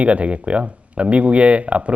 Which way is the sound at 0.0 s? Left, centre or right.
Right.